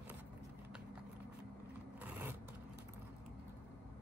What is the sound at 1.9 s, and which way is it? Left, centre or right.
Vehicle, centre.